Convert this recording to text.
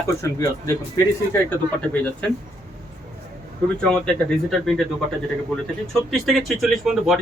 আকর্ষণ ভিউয়ার্স, দেখুন ফেরি সিল্কের একটা দোপাট্টা পেয়ে যাচ্ছেন, খুবই চমৎকার একটা ডিজিটাল প্রিন্টের দোপাট্টা যেটাকে বলে থাকি। 36 থেকে 46 পর্যন্ত বডি।